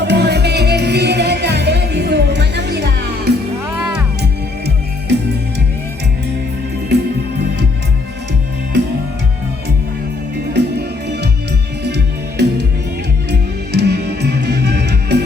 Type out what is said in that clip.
พ่อแม่ FC เด้อจ้าเด้อที่สู่มาน้ำกีฬา